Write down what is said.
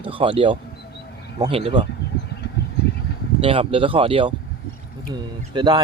ตะขอเดียว มองเห็นหรือเปล่า นี่ครับเหลือตะขอเดียว เสียดาย